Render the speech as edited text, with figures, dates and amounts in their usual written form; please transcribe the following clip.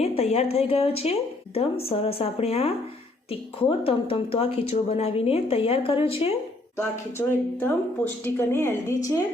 તૈયાર થઈ ગયો છે. એકદમ સરસ આપણે આ તીખો તમતમતો આ ખીચડો બનાવીને તૈયાર કર્યો છે. તો આ ખીચડો એકદમ પૌષ્ટિક અને હેલ્ધી છે.